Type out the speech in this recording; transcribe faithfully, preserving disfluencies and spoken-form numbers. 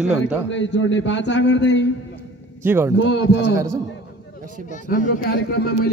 हो नि त। कार्यक्रमलाई जोड्ने बाचा गर्दै के गर्नु त? म अब खाजा खाएर जाउँ। हाम्रो कार्यक्रममा मैले।